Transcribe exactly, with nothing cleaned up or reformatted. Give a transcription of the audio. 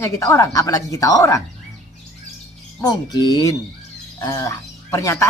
Kita orang, apalagi kita orang. Mungkin uh, pernyataan.